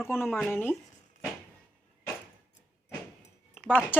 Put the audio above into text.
কোনো মানে নেই। বাচ্চা।